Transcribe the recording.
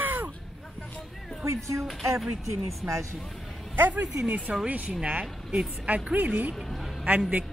With you, everything is magic. Everything is original. It's acrylic, and the